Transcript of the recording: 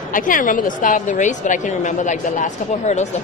I can't remember the start of the race, but I can remember like the last couple of hurdles, the